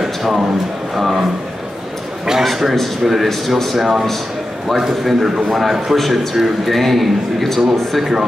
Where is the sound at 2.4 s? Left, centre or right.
Centre.